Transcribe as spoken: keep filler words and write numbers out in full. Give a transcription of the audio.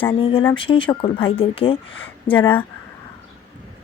জানিয়ে গেলাম সেই সকল ভাইদেরকে যারা।